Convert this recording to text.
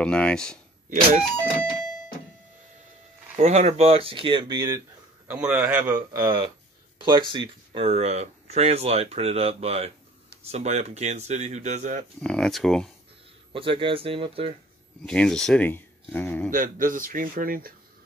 Nice. Yes. For $100, you can't beat it. I'm gonna have a plexi or a translite printed up by somebody up in Kansas City who does that. Oh, that's cool. What's that guy's name up there? Kansas City. I don't know. That does the screen printing?